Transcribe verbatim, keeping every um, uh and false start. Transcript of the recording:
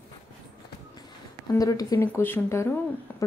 అందరూ టిఫిన్కి కూర్చుంటారు.